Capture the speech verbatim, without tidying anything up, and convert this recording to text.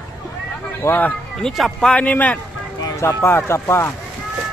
Wah, ini capa ini, Met. Capa, capa.